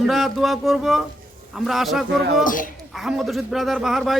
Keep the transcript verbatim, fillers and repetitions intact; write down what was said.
আমরা দোয়া করব, আমরা আশা করব আহমদ রশিদ ব্রাদার বাহার ভাই।